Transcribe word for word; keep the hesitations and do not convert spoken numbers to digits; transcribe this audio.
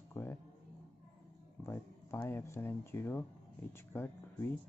Square by pi epsilon zero h cut v.